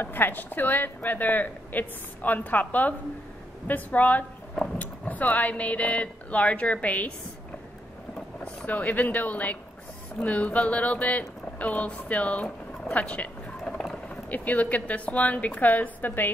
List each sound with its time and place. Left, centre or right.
0.0 s a woman's voice: left
8.5 s speech: left
12.9 s a sound: left
14.0 s speech: left